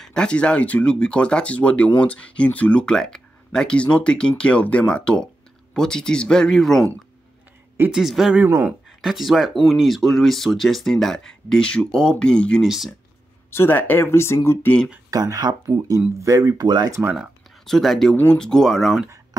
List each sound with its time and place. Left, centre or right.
0.0 s speech: centre
7.9 s speech: centre
12.6 s speech: centre
13.5 s speech: left
15.0 s speech: right
17.6 s speech: centre